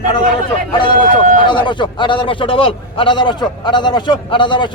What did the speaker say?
8500, 8500, 8500, 8500 double, 8500, 8500, 8500।